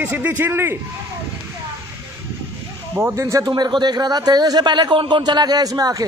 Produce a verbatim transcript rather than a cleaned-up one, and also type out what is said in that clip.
सीधी छीन ली। बहुत दिन से तू मेरे को देख रहा था, तेरे से पहले कौन कौन चला गया इसमें आके?